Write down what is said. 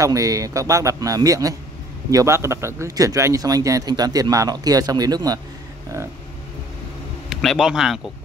Xong thì các bác đặt miệng ấy, nhiều bác đặt cứ chuyển cho anh xong anh thanh toán tiền mà nọ kia, xong đến lúc mà lại bom hàng của.